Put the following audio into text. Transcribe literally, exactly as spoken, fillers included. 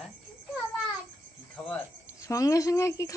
কি খাবার? সঙ্গে সঙ্গে কি?